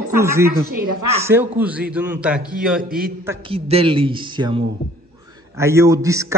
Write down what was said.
Cozido. Seu cozido não tá aqui, ó. Eita, que delícia, amor. Aí eu